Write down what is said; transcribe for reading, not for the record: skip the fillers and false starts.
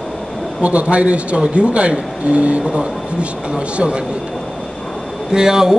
元大連市長の義務会元副市長さんに提案を。